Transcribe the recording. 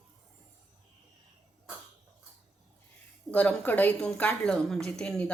गरम कढईतून काढलं म्हणजे ते.